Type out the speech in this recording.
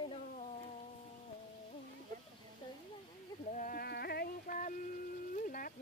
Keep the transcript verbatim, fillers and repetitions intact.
Anh quan nát.